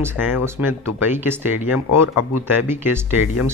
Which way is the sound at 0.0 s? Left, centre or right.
Centre.